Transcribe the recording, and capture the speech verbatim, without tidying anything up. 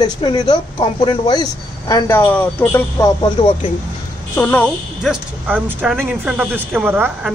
Explain you the component wise and uh, total pro project working. So now just I'm standing in front of this camera and.